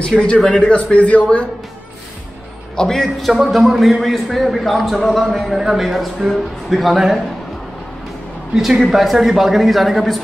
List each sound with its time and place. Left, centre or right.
0.1 s a man's voice: centre
0.5 s a man's voice: centre
2.7 s a man's voice: centre
8.5 s a man's voice: centre